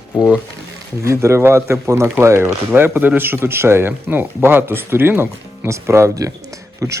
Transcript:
Повідривати, понаклеювати. Давай я подивлюсь, що тут ще є. Ну, багато сторінок, насправді. Тут